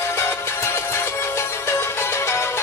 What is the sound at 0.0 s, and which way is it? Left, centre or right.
Music, left.